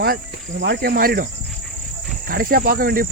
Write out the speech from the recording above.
உன் வாழ்க்கையே மாறிடும். கடைசியாக பார்க்க வேண்டிய.